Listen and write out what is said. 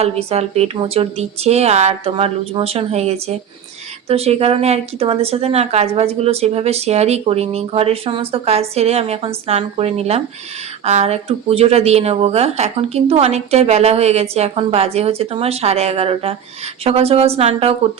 বিশাল পেট মোচড় দিচ্ছে আর তোমার লুজ মোশন হয়ে গেছে। তো সেই কারণে আর কি তোমাদের সাথে না কাজ বাজগুলো সেভাবে শেয়ারই করিনি। ঘরের সমস্ত কাজ সেরে আমি এখন স্নান করে নিলাম আর একটু পুজোটা দিয়ে নেবো গা। এখন কিন্তু অনেকটাই বেলা হয়ে গেছে, এখন বাজে হচ্ছে তোমার 11:30। সকাল সকাল স্নানটাও করতে।